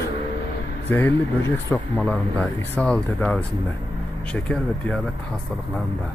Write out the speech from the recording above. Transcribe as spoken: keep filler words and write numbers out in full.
Zehirli böcek sokmalarında, ishal tedavisinde, şeker ve diyabet hastalıklarında.